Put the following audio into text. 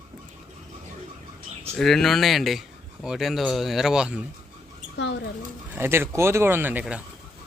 రెండు ఉన్నాయండి, ఒకటేందో నిద్రపోతుంది. పావురాలు. అయితే ఇక్కడ కోతి కూడా ఉందండి ఇక్కడ.